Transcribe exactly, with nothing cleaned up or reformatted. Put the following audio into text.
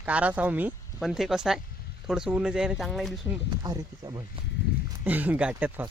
काराच आहो मी, पण ते कसं आहे, थोडंसं ऊन आहे, चांगलं दिसून. अरे तिच्या भाई गाठ्यात फस.